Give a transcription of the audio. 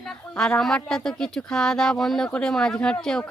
আর আমারটা তো কিছু খাওয়া দাওয়া বন্ধ করে মাছ ঘাঁটছে।